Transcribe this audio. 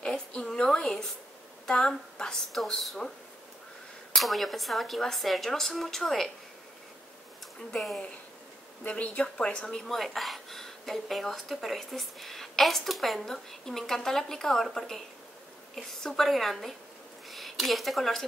Y no es tan pastoso como yo pensaba que iba a ser. Yo no soy mucho de brillos por eso mismo del pegoste, pero este es estupendo y me encanta el aplicador porque es súper grande y este color.